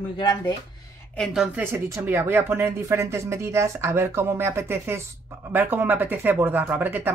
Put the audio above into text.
Muy grande. Entonces he dicho, mira, voy a poner en diferentes medidas a ver cómo me apetece, bordarlo, a ver qué tamaño.